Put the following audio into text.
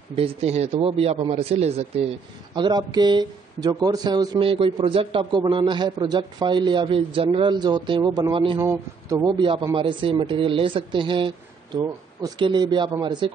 भेजते हैं, तो वो भी आप हमारे से ले सकते हैं। अगर आपके जो कोर्स है उसमें कोई प्रोजेक्ट आपको बनाना है, प्रोजेक्ट फाइल या फिर जनरल जो होते हैं वो बनवाने हों, तो वो भी आप हमारे से मटेरियल ले सकते हैं, तो उसके लिए भी आप हमारे से।